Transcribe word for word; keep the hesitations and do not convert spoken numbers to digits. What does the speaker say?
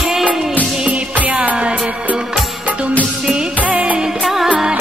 है, ये प्यार तो तुमसे करता।